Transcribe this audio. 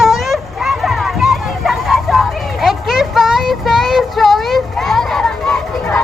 21, 22, 23, 24।